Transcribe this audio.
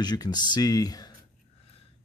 As you can see,